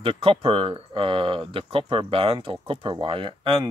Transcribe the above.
The copper band or copper wire and